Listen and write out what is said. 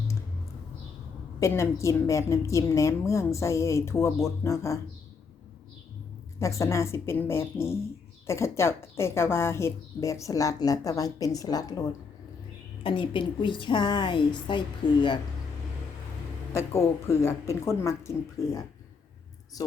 เป็นน้ำจิ้มแบบน้ำจิ้มแหนมเมืองใส่ไอ้ถั่วบดเนาะค่ะ ลักษณะสิเป็นแบบนี้ แต่เขาเจ้าแต่ก็ว่าเฮ็ดแบบสลัดล่ะแต่ว่าเป็นสลัดโลด อันนี้เป็นกุ้ยช่ายไส้เผือก ตะโกเผือกเป็นคนมักกินเผือก